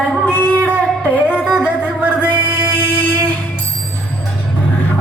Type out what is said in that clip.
വിളങ്ങിടട്ടെ തകത് മൃതേ.